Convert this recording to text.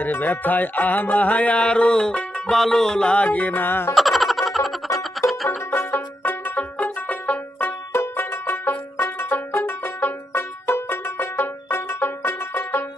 ব্যথায় আমায় আরো ভালো লাগে না।